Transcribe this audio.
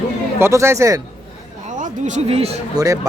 কত চাইছেন? 220। ওরে।